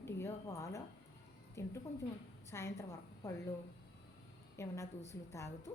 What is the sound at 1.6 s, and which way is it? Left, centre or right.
A woman's voice, centre.